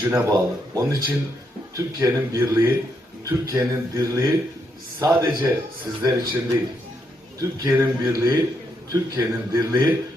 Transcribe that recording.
Gücüne bağlı. Onun için Türkiye'nin birliği, Türkiye'nin dirliği sadece sizler için değil. Türkiye'nin birliği, Türkiye'nin dirliği.